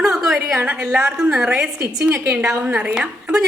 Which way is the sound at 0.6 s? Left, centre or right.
Right.